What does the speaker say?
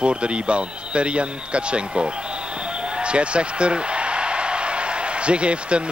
Voor de rebound. Perien Tkachenko. Scheidsrechter. Ze geeft een